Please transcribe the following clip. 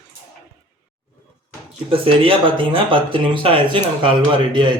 இப்போ சரியாக பார்த்தீங்கன்னா 10 நிமிஷம் ஆயிடுச்சு. நமக்கு அல்வா ரெடி ஆயிடுச்சு.